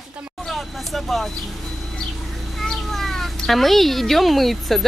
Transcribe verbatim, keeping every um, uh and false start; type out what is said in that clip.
Аккуратно, собаки. А мы идем мыться, да?